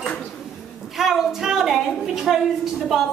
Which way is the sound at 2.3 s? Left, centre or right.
Centre.